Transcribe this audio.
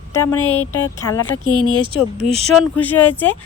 মানে এটা খেলনাটা কিনে নিয়ে এসেছি, ও ভীষণ খুশি হয়েছে।